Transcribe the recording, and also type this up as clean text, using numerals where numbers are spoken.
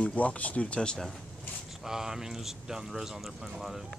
Walk us through the touchdown. I mean, just down the red zone, they're playing a lot of